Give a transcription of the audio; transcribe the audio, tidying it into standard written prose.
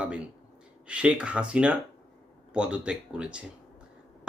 পাবেন, শেখ হাসিনা পদত্যাগ করেছে।